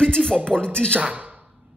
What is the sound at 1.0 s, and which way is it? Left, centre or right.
Speech, right.